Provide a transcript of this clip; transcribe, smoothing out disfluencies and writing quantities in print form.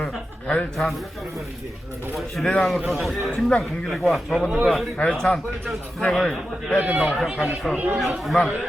가열찬 지대장으로서 팀장 동기들과 조합원들과 가열찬 투쟁을 해야 된다고 생각하면서 이만.